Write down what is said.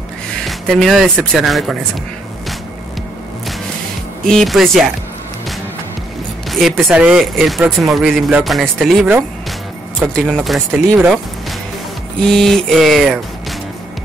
Termino de decepcionarme con eso. Y pues ya. Empezaré el próximo reading vlog con este libro. Continuando con este libro. Y